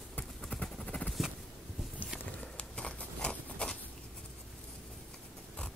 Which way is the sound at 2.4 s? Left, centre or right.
Left.